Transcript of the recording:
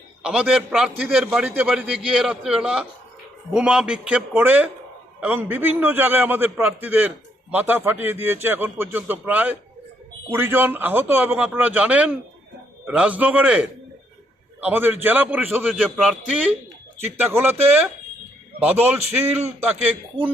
আমাদের প্রার্থীদের বাড়িতে বাড়িতে গিয়ে রাত্রিবেলা বোমা বিক্ষেপ করে এবং বিভিন্ন জায়গায় আমাদের প্রার্থীদের মাথা ফাটিয়ে দিয়েছে। এখন পর্যন্ত প্রায় 20 জন আহত। এবং আপনারা জানেন, রাজনগরের আমাদের জেলা পরিষদের যে প্রার্থী চিত্তাখোলাতে বাদল শীল, তাকে খুন।